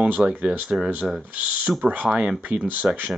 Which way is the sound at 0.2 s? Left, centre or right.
Centre.